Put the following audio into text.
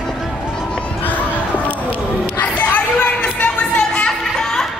I said, are you ready to step with Step Afrika?